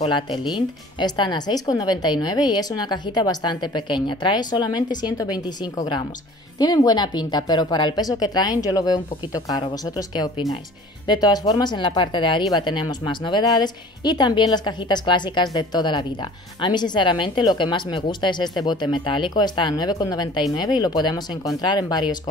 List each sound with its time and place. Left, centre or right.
0.0 s speech: centre